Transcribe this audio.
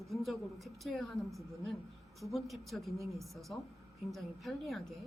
부분적으로 캡처해야 하는 부분은 부분 캡처 기능이 있어서 굉장히 편리하게